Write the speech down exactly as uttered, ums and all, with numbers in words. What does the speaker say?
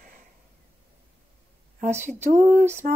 Ensuite, doucement,